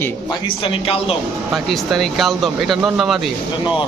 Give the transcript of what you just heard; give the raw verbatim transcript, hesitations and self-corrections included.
পাকিস্তানি কালদম। পাকিস্তানি কালদম, এটা নর না মাদি? এটা নর।